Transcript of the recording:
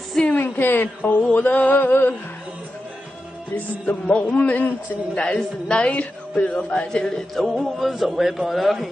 Ceiling can't hold us. This is the moment, tonight is the night. We'll fight till it's over, so we put our